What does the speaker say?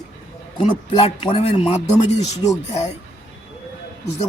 কোনো প্ল্যাটফর্মের মাধ্যমে যদি সুযোগ দেয়, বুঝতে।